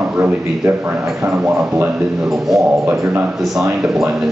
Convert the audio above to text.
To really be different. I kind of want to blend into the wall, but you're not designed to blend.